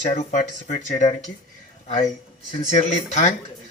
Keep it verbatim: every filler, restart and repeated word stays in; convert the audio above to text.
వచ్చారు పార్టిసిపేట్ చేయడానికి. I sincerely thank.